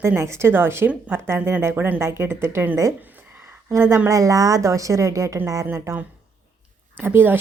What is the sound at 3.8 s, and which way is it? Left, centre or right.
A woman's voice, right.